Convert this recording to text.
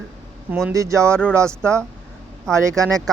মন্দির যাওয়ারও রাস্তা। আর এখানে।